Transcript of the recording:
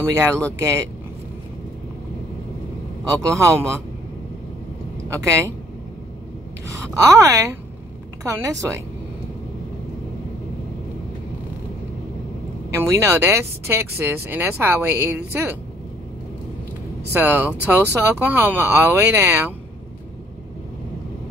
We got to look at Oklahoma. Okay? Or come this way. And we know that's Texas, and that's Highway 82. So Tulsa, Oklahoma, all the way down.